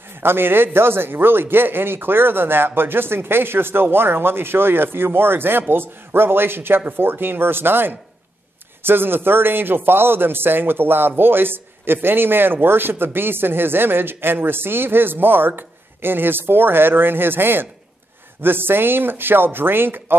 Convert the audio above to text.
I mean, it doesn't really get any clearer than that, but just in case you're still wondering, let me show you a few more examples. Revelation chapter 14, verse 9. It says, and the third angel followed them, saying with a loud voice, if any man worship the beast in his image and receive his mark in his forehead or in his hand, the same shall drink